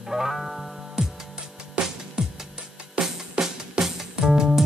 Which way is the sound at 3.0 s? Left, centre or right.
Centre.